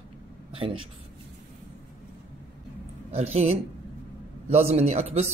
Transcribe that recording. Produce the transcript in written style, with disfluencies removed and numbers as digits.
الحين نشوف. الحين لازم اني اكبس.